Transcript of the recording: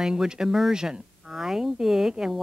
Language immersion. I'm big and